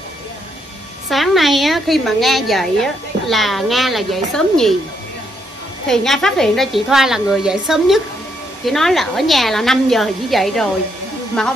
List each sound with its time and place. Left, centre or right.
1.1 s a woman's voice: centre
5.9 s a woman's voice: centre